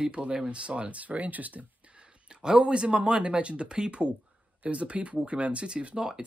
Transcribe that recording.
People there in silence. It's very interesting. I always in my mind imagined the people, it was the people walking around the city. It's not.